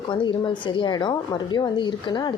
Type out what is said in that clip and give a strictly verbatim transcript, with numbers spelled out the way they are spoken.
வந்து இருமல் சரியாயிடும். மறுபடியும் வந்து இருக்குன்னா.